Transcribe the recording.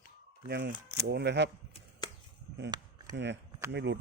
ยังโดนเลยครับ เนี่ยไม่หลุด